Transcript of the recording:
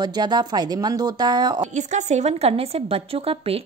ज़्यादा फायदेमंद होता है और इसका सेवन करने से बच्चों का पेट